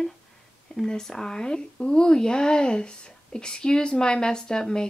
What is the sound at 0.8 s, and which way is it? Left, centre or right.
Speech, centre.